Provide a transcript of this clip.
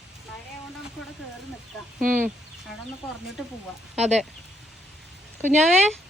മഴയായോണ്ട് നമുക്കിവിടെ കേറി നിക്കാം. അവിടെ ഒന്ന് കുറഞ്ഞിട്ട് പോവാ. അതെ കുഞ്ഞാവേ.